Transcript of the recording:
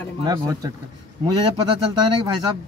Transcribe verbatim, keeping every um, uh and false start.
मैं बहुत चटका, मुझे जब पता चलता है ना कि भाई साहब।